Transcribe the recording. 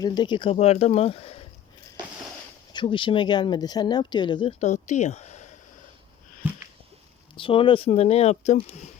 Elindeki kabardı ama çok işime gelmedi. Sen ne yaptı öyle kız? Dağıttı ya. Sonrasında ne yaptım?